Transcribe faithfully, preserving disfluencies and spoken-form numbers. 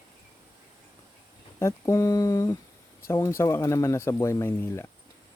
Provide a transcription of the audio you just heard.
At kung sawang-sawa ka naman na sa buhay Maynila,